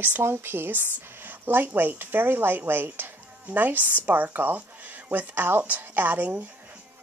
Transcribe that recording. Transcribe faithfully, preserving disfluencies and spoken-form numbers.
Nice long piece, lightweight, very lightweight, nice sparkle without adding.